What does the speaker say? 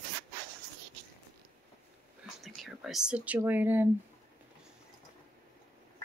I think everybody's situated.